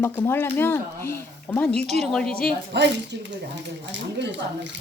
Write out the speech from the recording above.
만큼 하려면 엄마 한 일주일은 걸리지? 아, 일주일 걸려 안 걸렸어. 안 걸렸어. 안 걸렸어.